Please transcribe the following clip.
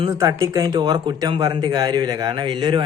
ഒന്ന് തട്ടിക്കഴിഞ്ഞിട്ട് ഓറെ കുറ്റം പറഞ്ഞിട്ട് കാര്യമില്ല. കാരണം വലിയൊരു.